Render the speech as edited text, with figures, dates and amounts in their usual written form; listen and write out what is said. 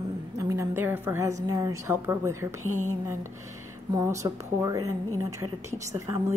I mean, I'm there for her as a nurse, help her with her pain and moral support, and, you know, try to teach the family.